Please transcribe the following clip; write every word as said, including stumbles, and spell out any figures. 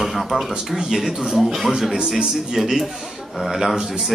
J'en parle parce qu'eux y allaient toujours. Moi, j'avais cessé d'y aller euh, à l'âge de